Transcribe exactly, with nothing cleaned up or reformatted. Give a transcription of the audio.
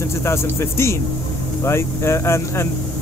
In two thousand fifteen, right? Uh, and, and.